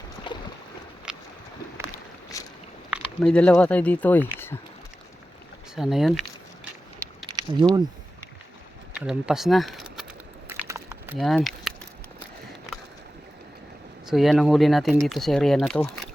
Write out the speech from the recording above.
May dalawa tayo dito eh. Sana yun? Ayun. Palampas na. Yan. So yan ang huli natin dito sa area na to.